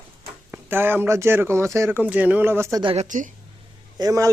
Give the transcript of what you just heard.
তাই আমরা যেরকম আছে এরকম জেনুইন অবস্থায় দেখাচ্ছি। এই মাল।